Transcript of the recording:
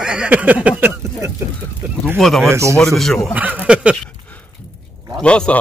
男は黙って終わりでしょう。マサ。